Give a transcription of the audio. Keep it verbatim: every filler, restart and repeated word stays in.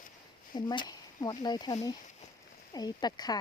เห็นไหมหมดเลยแถวนี้ ไอ้ตะข่าย